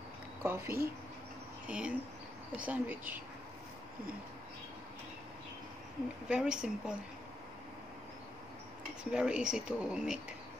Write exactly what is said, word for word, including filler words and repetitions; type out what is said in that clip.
Coffee and the sandwich. Mm. Very simple. It's very easy to make.